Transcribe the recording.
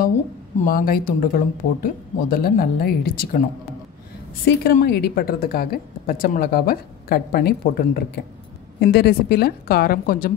மாங்காய் துண்டுகளும் போட்டு முதல்ல நல்லா இடிச்சுக்கணும். சீக்கிரமாக இடிபடுறதுக்காக பச்சை மிளகாவை கட் பண்ணி போட்டுருக்கேன். இந்த ரெசிப்பியில் காரம் கொஞ்சம்